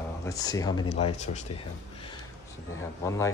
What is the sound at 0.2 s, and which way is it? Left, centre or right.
Speech, centre.